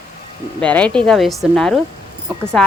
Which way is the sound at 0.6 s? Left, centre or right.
Centre.